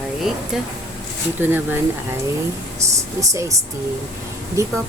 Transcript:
Right. Dito naman ay sa steam. Di pa.